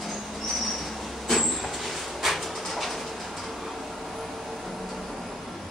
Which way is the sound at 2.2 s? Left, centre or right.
Centre.